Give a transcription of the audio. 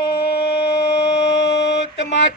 માતા.